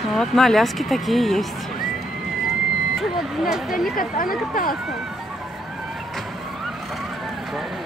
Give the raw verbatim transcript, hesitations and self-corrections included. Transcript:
Вот на Аляске такие есть. Вот, она каталась там.